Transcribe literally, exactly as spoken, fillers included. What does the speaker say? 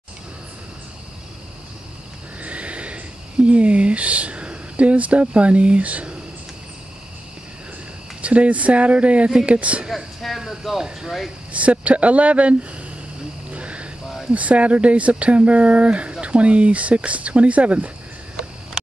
Yes, there's the bunnies. Today's Saturday. I think it's We got ten adults, right? September eleven. Three, four, five. Saturday, September twenty-sixth, twenty-seventh.